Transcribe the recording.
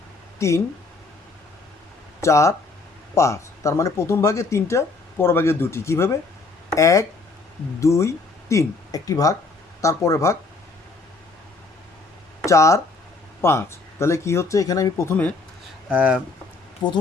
3 4 5, তার মানে প্রথম ভাগে তিনটা, পর ভাগে দুটি। কীভাবে? 1 2 3 একটি ভাগ, তারপরে ভাগ 4 5। তাহলে কি হচ্ছে এখানে আমি প্রথমে